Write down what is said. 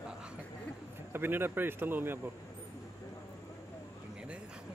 പിന്നീട് എപ്പോഴാണ് ഇഷ്ടം തോന്നിയപ്പോൾ? പിന്നീട്.